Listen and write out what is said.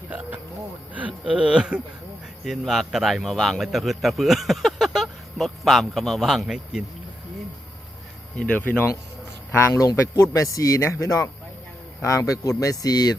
เออ เห็นว่ากระไดมาวางไว้ตะพึดตะเพือ บักปามก็มาวางให้กิน นี่เด้อพี่น้อง ทางลงไปกุดแม่ชีนะพี่น้อง ทางไปกุดแม่ชี